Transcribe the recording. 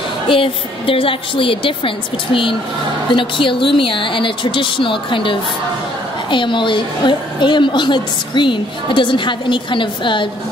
If there's actually a difference between the Nokia Lumia and a traditional kind of AMOLED screen that doesn't have any kind of